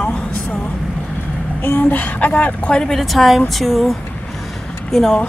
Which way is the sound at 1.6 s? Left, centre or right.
Left.